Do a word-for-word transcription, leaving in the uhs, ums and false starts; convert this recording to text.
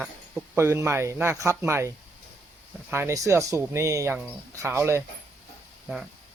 ลูกปืนใหม่หน้าคลัตช์ใหม่ ภายในเสื้อสูบนี่อย่างขาวเลย นะ